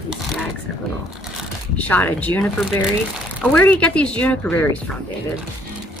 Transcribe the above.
These bags are little shot of juniper berries. Oh, where do you get these juniper berries from, David?